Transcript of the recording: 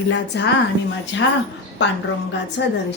जा आणि माझ्या पांडुरंगाचं दर्शन.